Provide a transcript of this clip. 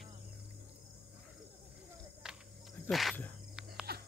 দেখতে পাচ্ছ?